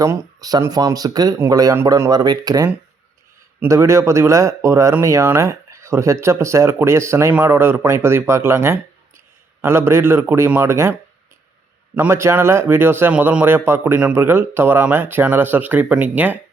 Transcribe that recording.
வணக்கம். சன் ஃபார்ம்ஸுக்கு உங்களை அன்புடன் வரவேற்கிறேன். இந்த வீடியோ பதிவில் ஒரு அருமையான ஒரு ஹெச்எப் சேரக்கூடிய சினை மாடோட விற்பனை பதிவு பார்க்கலாங்க. நல்ல பிரீடில் இருக்கக்கூடிய மாடுங்க. நம்ம சேனலை வீடியோஸை முதல் முறையாக பார்க்கக்கூடிய நண்பர்கள் தவறாமல் சேனலை சப்ஸ்கிரைப் பண்ணிக்கங்க.